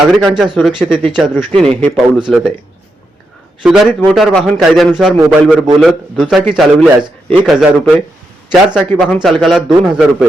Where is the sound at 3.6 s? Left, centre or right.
Centre.